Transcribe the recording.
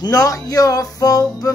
Not your fault but